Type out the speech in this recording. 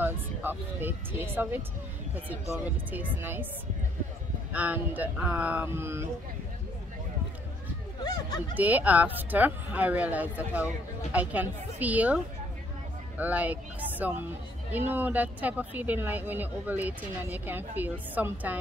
Of the taste of it, because it don't really taste nice. And the day after, I realized that I can feel like some, you know, that type of feeling like when you're ovulating and you can feel sometimes.